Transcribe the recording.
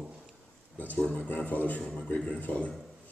That's where my grandfather's from, my great-grandfather.